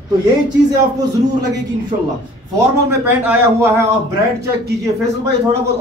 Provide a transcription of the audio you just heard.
तो ये चीजें आपको जरूर लगेगी इंशाल्लाह। फॉर्मल में पैंट आया हुआ है, आप ब्रांड चेक कीजिए। फैसल भाई थोड़ा बहुत।